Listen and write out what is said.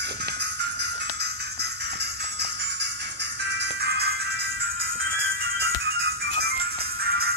(no speech)